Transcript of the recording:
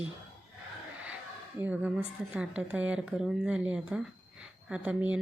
हे बघा, मस्त ताटं तयार करून झाले आता. आता मी.